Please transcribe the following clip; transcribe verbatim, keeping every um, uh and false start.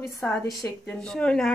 Bir sade şeklinde. Şöyle.